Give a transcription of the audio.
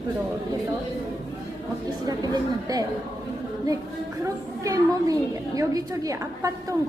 으로 해서 먹기 시작을 했는데, 네, 그렇게 몸이 여기저기 아팠던.